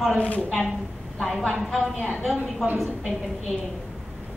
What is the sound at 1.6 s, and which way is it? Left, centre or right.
Speech, centre.